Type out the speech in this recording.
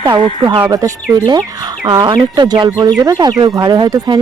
তাও একটু হাওয়া বাতাস পেলে অনেকটা জল পড়ে যাবে, তারপরে ঘরে হয়তো ফ্যান।